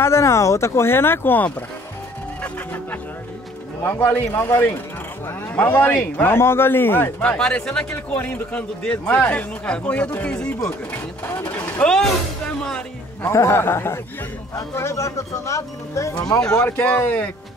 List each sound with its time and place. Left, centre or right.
0.0 s speech: left
2.4 s music: left
3.9 s speech: left
7.3 s a man's voice: centre
10.9 s speech: left
11.8 s a man's voice: centre
13.2 s speech: left
16.3 s a man's voice: centre
16.6 s speech: left